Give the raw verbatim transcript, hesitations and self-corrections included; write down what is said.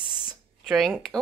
Drink.